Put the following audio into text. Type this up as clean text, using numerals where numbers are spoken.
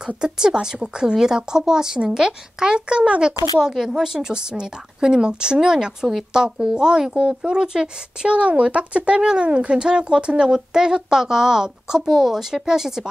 그거 뜯지 마시고 그 위에다 커버하시는 게 깔끔하게 커버하기엔 훨씬 좋습니다. 괜히 막 중요한 약속이 있다고 아 이거 뾰루지 튀어나온 거에 딱지 떼면은 괜찮을 것 같은데 하고 떼셨다가 커버 실패하시지.